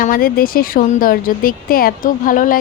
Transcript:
আমাদের দেশের সৌন্দর্য দেখতে এত ভালো লাগে।